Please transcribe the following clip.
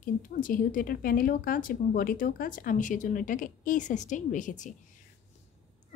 কিন্তু যেহেতু এটার প্যানেলেও কাজ এবং বডিতেও কাজ, আমি সেজন্য এটাকে এই সাইজটাই রেখেছি।